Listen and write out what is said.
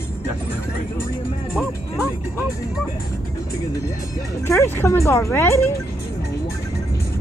That's the name on Facebook. The train's coming already?